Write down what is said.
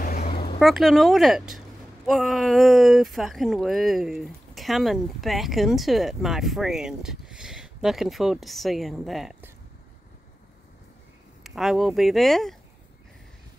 Brooklyn Audit. Whoa, fucking woo. Coming back into it, my friend. Looking forward to seeing that. I will be there.